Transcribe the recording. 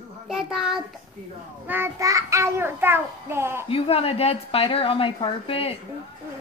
You found a dead spider on my carpet?